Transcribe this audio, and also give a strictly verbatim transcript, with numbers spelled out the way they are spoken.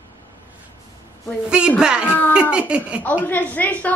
Wait, wait. Feedback. Ah, I was gonna say something.